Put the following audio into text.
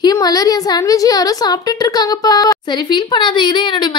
மலர், என் sandwich யாரோ சாப்பிட்டுட்டு இருக்காங்கப்பா. சரி ஃபீல் பண்ணாத, இரு, என்னுடைய.